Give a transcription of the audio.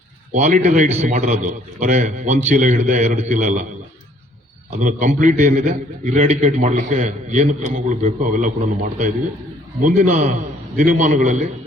Quality rides ಮಾಡಿರೋದು, ಬರೇ ಒಂದ್ ಚೀಲ ಹಿಡಿದೆ ಎರಡು ಚೀಲ ಅಲ್ಲ. ಅದನ್ನು ಕಂಪ್ಲೀಟ್ ಏನಿದೆ ಇರಾಡಿಕೇಟ್ ಮಾಡಲಿಕ್ಕೆ ಏನು ಕ್ರಮಗಳು ಬೇಕು ಅವೆಲ್ಲ ಕೂಡ ಮಾಡ್ತಾ ಇದೀವಿ. ಮುಂದಿನ ದಿನಮಾನಗಳಲ್ಲಿ.